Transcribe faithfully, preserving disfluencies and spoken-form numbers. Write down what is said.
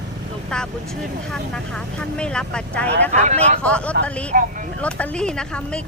หลวงตาบุญชื่นท่านนะคะ ท่านไม่รับปัจจัยนะคะ ไม่เคาะลอตเตอรี่ลอตเตอรี่นะคะ ไม่